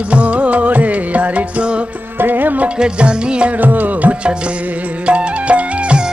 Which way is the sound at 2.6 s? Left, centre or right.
Right.